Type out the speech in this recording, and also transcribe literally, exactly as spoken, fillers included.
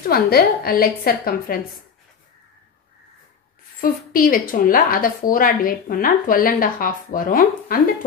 வந்து leg circumference fifty வச்சோம்ல, அதை ஃபோராக divide பண்ணால் twelve and half வரும். அந்த.